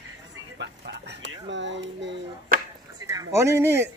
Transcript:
ไม่มี อ๋อนี่